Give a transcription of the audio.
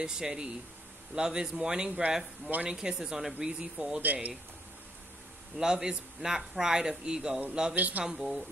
Cheri. Love is morning breath, morning kisses on a breezy fall day. Love is not pride of ego. Love is humble.